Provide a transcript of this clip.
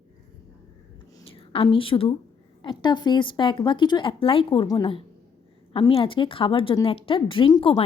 আমি শুধু একটা ফেস প্যাক বা কিছু অ্যাপ্লাই করব না, আমি আজকে খাবার জন্য একটা ড্রিঙ্কও।